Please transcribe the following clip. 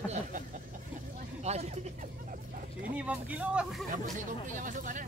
Ini berapa kilo bang? Rambut saya komplit yang masuk mana?